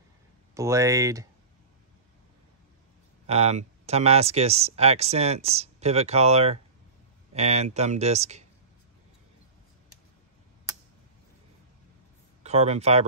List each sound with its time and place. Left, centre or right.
0.6 s speech: centre
3.3 s speech: centre
12.4 s speech: right